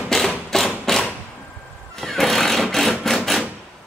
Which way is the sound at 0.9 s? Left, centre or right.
Centre.